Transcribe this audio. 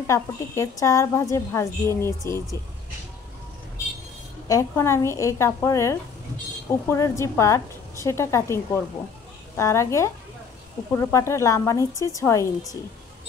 কাপড়টিকে চার ভাঁজে ভাঁজ দিয়ে নিয়েছি। এই যে এখন আমি এই কাপড়ের উপরের যে পাট সেটা কাটিং করব। তার আগে উপরের পাটের লম্বা নিচ্ছি 6 ইঞ্চি।